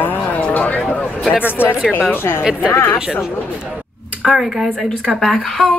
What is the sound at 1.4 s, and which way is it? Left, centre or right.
A woman's voice, left.